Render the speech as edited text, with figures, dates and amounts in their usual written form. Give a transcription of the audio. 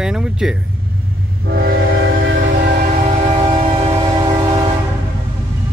With Jerry.